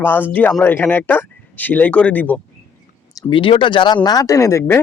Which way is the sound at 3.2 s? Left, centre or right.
Left.